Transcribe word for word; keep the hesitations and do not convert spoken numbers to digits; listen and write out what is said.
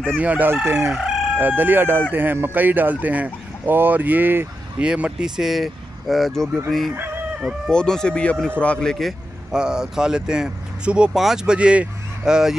धनिया डालते हैं, दलिया डालते हैं, मकई डालते हैं और ये ये मट्टी से जो भी अपनी पौधों से भी अपनी खुराक लेके खा लेते हैं। सुबह पाँच बजे।